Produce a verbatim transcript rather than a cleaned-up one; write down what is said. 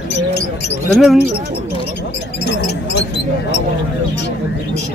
زعما.